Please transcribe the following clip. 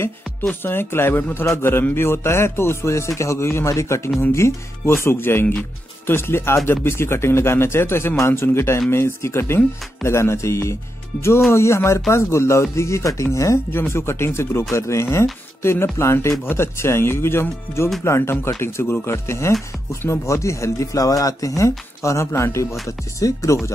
तो उस समय क्लाइमेट में थोड़ा गर्म भी होता है, तो उस वजह से क्या होगा कि हमारी कटिंग होंगी वो सूख जाएंगी। तो इसलिए आप जब भी इसकी कटिंग लगाना चाहे तो ऐसे मानसून के टाइम में इसकी कटिंग लगाना चाहिए। जो ये हमारे पास गुलदाउदी की कटिंग है, जो हम इसको कटिंग से ग्रो कर रहे हैं, तो इनमें प्लांट बहुत अच्छे आएंगे, क्योंकि जो भी प्लांट हम कटिंग से ग्रो करते हैं उसमें बहुत ही हेल्दी फ्लावर आते हैं और हम प्लांट भी बहुत अच्छे से ग्रो हो जाते हैं।